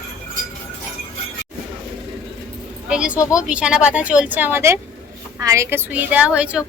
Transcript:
এই যে শোবো, বিছানা পাতা চলছে আমাদের, আর একে শুইয়ে দেওয়া হয়েছে।